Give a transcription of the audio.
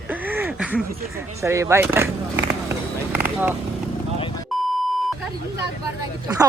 ಸರಿ, ಬಾಯ್. ಹಾಂ.